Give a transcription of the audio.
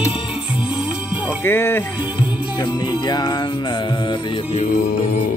Oke, demikian review.